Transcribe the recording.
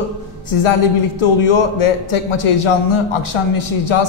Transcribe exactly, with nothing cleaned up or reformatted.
Sizlerle birlikte oluyor ve tek maç heyecanlı akşam yaşayacağız.